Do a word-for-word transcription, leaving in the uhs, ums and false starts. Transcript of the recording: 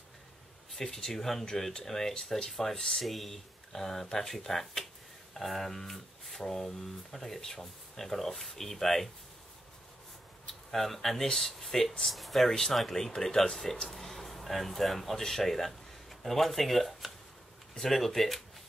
fifty-two hundred M A H thirty-five C uh, battery pack um, from, where did I get this from? I got it off eBay. Um, and this fits very snugly, but it does fit. And um, I'll just show you that. And the one thing that is a little bit